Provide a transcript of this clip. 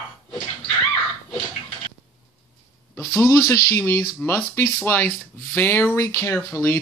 The fugu sashimis must be sliced very carefully